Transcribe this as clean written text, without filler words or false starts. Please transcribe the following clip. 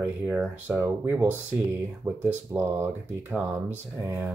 Right here. So we will see what this blog becomes, and